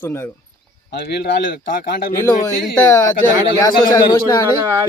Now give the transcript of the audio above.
వీళ్ళు రాలేదు. కాంటాక్ట్ వీళ్ళు ఎంత గ్యాస్ పోసినా అని.